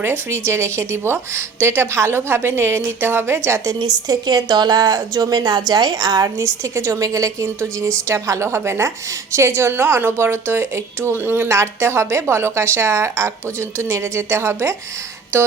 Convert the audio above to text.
ফ্রিজে রেখে দিব। তো এটা ভালোভাবে নেড়ে নিতে হবে যাতে নিচ থেকে দলা জমে না যায়, আর নিচ থেকে জমে গেলে কিন্তু জিনিসটা ভালো হবে না। সেই জন্য অনবরত একটু নাড়তে হবে, বলক আসা আগ পর্যন্ত নেড়ে যেতে হবে। তো।